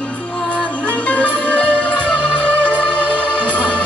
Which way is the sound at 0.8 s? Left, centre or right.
Left.